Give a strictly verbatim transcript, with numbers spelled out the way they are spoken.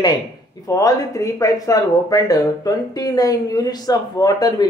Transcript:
Nine. If all the three pipes are opened, twenty-nine units of water will